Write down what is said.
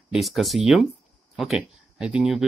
Discuss ചെയ്യും. Okay, I think you.